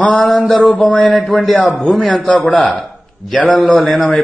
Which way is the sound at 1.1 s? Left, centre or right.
Centre.